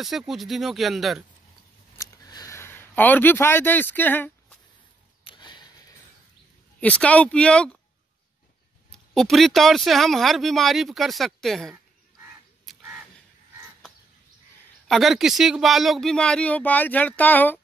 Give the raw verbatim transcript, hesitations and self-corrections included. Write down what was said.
से कुछ दिनों के अंदर। और भी फायदे इसके हैं। इसका उपयोग ऊपरी तौर से हम हर बीमारी पर कर सकते हैं। अगर किसी के बालों की बीमारी हो, बाल झड़ता हो।